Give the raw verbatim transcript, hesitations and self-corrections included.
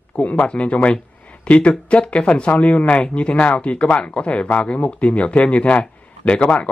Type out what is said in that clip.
cũng bật lên cho mình. Thì thực chất cái phần sao lưu này như thế nào thì các bạn có thể vào cái mục tìm hiểu thêm như thế này để các bạn có.